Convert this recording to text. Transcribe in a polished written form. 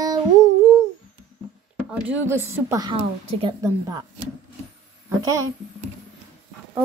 Woo woo. I'll do the super how to get them back. Okay.